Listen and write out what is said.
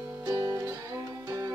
(no speech)